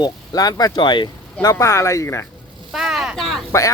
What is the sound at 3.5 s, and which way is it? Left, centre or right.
Speech, left.